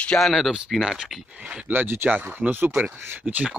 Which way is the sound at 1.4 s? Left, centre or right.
Centre.